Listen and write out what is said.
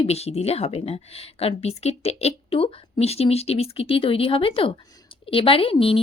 বেশি দিলে হবে না, কারণ বিস্কিটটা একটু মিষ্টি মিষ্টি বিস্কিটই তৈরি হবে তো। এবারে নিয়ে।